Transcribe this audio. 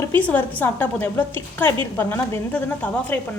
ஒரு பீஸ் வறுத்து சாப்பிட்டா போதும். எவ்வளோ திக்காக எப்படி இருக்கு பாருங்க. ஆனால் வெந்ததுன்னா தவா ஃப்ரை பண்ண.